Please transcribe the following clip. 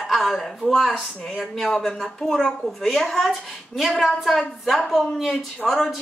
Ale właśnie, jak miałabym na pół roku wyjechać, nie wracać, zapomnieć o rodzinie.